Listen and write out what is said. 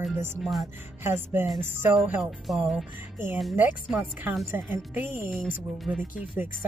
This month has been so helpful, and next month's content and themes will really keep you excited.